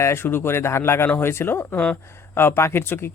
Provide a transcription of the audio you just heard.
শুরু করে ধান লাগানো হয়েছিল। পাখির চোখে।